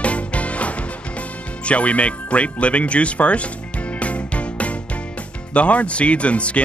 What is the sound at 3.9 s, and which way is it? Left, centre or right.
Music, left.